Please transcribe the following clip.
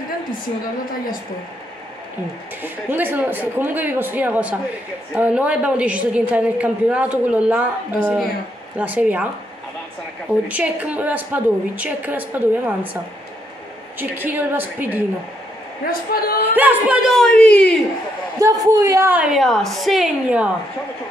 Tantissimo dalla Taglia Sport. Comunque vi posso dire una cosa. Noi abbiamo deciso di entrare nel campionato, quello là, La Serie A. La Serie A. Oh, Jack Raspadori, avanza. Cecchino il Raspidino. Raspadori! Raspadori! Da fuori area, segna!